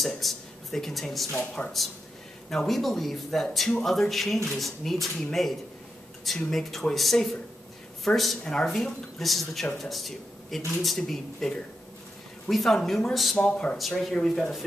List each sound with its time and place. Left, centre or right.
0.0 s a man's voice: centre
1.4 s speech: centre
2.5 s a man's voice: centre
13.4 s speech: centre
13.7 s speech: centre